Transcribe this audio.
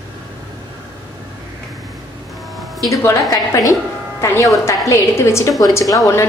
இது போல் கட் பண்ணி தனியாக ஒரு தட்டில் எடுத்து வச்சுட்டு பொரிச்சுக்கலாம். ஒன்று.